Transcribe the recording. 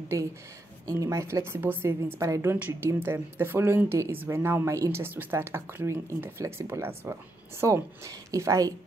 Day in my flexible savings, but I don't redeem them, the following day is when now my interest will start accruing in the flexible as well. So if I